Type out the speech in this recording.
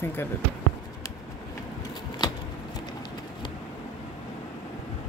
कर।